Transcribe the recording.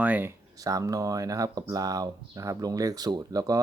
ย3นอยนะครับกับลาวนะครับ ลงเลขสูตรแล้วก็